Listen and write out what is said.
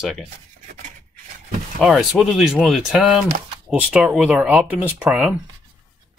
Second. All right, so we'll do these one at a time. We'll start with our Optimus Prime.